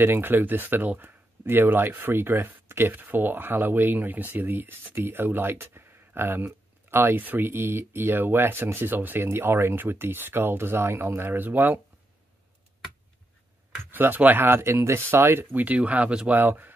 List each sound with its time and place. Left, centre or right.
0.0 s speech: right
2.9 s speech: right
13.9 s speech: right
14.6 s speech: right
15.5 s speech: right
16.3 s speech: right